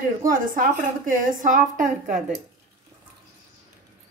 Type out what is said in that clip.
இருக்கும், அது சாப்பிட்றதுக்கு சாஃப்டாக இருக்காது.